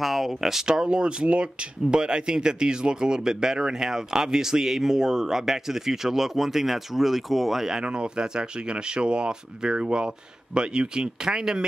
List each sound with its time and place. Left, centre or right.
0.0 s speech: centre
0.8 s speech: right; by 7.8 s centre
7.8 s speech: right